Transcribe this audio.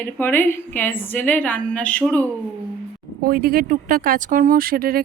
এরপরে গ্যাস জেলে রান্না শুরু। ওইদিকে টুকটাক কাজকর্ম সেরে।